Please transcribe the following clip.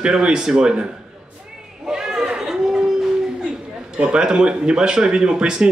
Впервые сегодня. Вот, поэтому небольшое, видимо, пояснение.